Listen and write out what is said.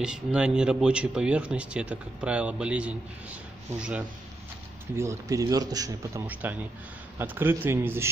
На нерабочей поверхности это, как правило, болезнь уже вилок перевертышей, потому что они открытые, не